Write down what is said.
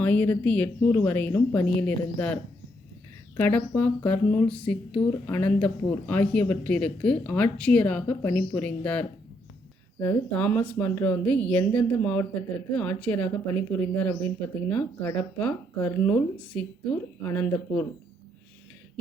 1800 வரையிலும் பணியில் இருந்தார். கடப்பா, கர்னூல், சித்தூர், அனந்தபூர் ஆகியவற்றிற்கு ஆட்சியராக பணிபுரிந்தார். அதாவது தாமஸ் மன்றோ வந்து எந்தெந்த மாவட்டத்திற்கு ஆட்சியராக பணிபுரிந்தார் அப்படின்னு பார்த்தீங்கன்னா கடப்பா, கர்னூல், சித்தூர், அனந்தபூர்.